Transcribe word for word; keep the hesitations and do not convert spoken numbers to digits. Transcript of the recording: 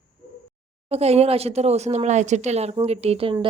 അപ്പോൾ കഴിഞ്ഞ പ്രാവശ്യത്തെ റോസ് നമ്മൾ അയച്ചിട്ട് എല്ലാവർക്കും കിട്ടിയിട്ടുണ്ട്.